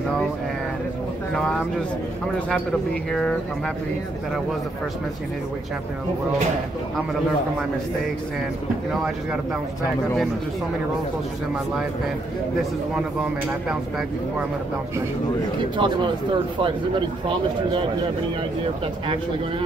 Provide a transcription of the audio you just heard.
And I'm just happy to be here. I'm happy that I was the first Mexican heavyweight champion of the world, and I'm gonna learn from my mistakes. And I just gotta bounce back. I've been through so many roller coasters in my life, and this is one of them. And I bounced back before. I'm gonna bounce back. You keep talking about a third fight. Has anybody promised you that? Do you have any idea if that's actually going to happen?